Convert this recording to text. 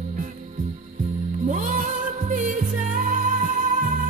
못 잊어.